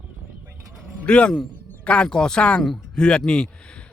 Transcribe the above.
เรื่องการก่อสร้างเหือดนี่